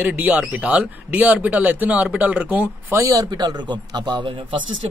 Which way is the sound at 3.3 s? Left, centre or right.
Right.